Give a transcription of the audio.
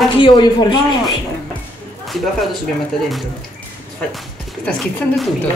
Anch'io voglio fare. No. Sì, però adesso dobbiamo mettere dentro. Fai. Sta schizzando tutto.